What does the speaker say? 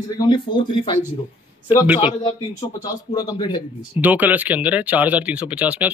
Only 4350, सिर्फ 4350, पूरा complete heavy piece. दो कलर्स के अंदर है, 4350 में आप।